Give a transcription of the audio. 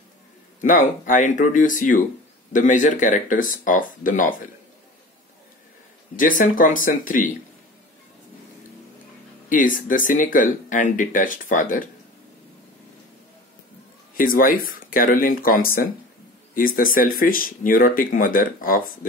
Now I introduce you the major characters of the novel. Jason Compson III is the cynical and detached father. His wife, Caroline Compson, is the selfish, neurotic mother of the